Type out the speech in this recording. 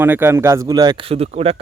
মনে করেন গাছগুলো শুধু ওটা।